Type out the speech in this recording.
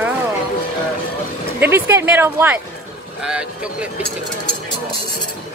Oh. The biscuit made of what? Chocolate biscuit.